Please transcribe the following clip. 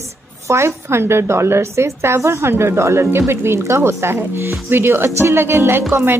$500 से $700 के बिटवीन का होता है। वीडियो अच्छी लगे लाइक कमेंट।